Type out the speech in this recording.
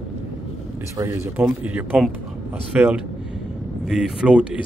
This right here is your pump. If your pump has failed, the float is